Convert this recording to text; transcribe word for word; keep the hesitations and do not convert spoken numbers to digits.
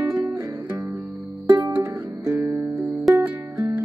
(no speech)